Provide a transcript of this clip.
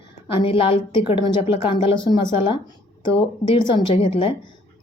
आणि लाल तिखट म्हणजे आपला कांदा लसूण मसाला तो 1.5 चमचा घेतला आहे.